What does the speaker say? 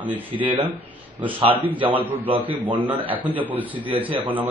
আমি ফিরে এলাম। সার্বিক জামালপুর ব্লকে বন্যার এখন যা পরিস্থিতি আছে, এখন।